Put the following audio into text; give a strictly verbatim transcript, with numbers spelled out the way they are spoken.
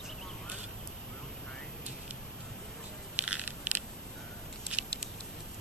(no speech)